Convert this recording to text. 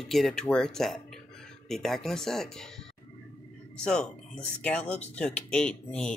Get it to where it's at. Be back in a sec. So, the scallops took 8 and